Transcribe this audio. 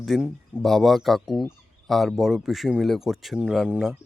দিন বাবা, কাকু আর বড় পিসি মিলে করছেন রান্না।